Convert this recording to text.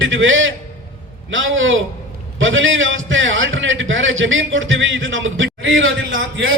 ನಾವು ಬದಲಿ ವ್ಯವಸ್ಥೆ, ಆಲ್ಟರ್ನೇಟ್ ಬೇರೆ ಜಮೀನ್ ಕೊಡ್ತೀವಿ, ಇದು ನಮಗ್ ಬಿಟ್ಟು ಇರೋದಿಲ್ಲ ಅಂತ.